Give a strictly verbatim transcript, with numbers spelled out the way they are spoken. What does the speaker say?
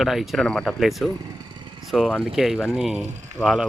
ఇక్కడ ఇచ్చారనమాట place. So అందుకే ఇవన్నీ వాళ్ళ.